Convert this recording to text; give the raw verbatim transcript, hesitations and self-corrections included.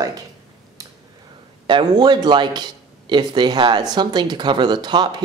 Like, I would like if they had something to cover the top.